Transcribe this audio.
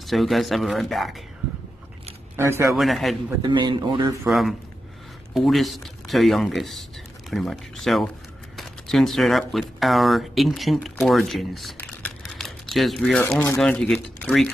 So guys, I'll be right back. Alright, so I went ahead and put them in order from oldest to youngest, pretty much. So, it's going to start out with our Ancient Origins. It says we are only going to get 3